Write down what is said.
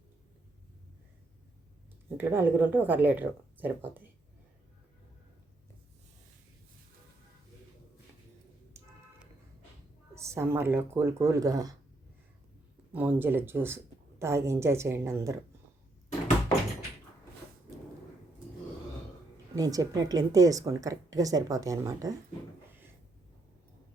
ఇంట్లో నలుగురు ఉంటే ఒక అర లీటరు సరిపోతాయి. సమ్మర్లో కూల్ కూల్గా ముంజల జ్యూస్ తాగి ఎంజాయ్ చేయండి అందరూ. నేను చెప్పినట్లు ఎంత వేసుకోండి, కరెక్ట్గా సరిపోతాయి అన్నమాట.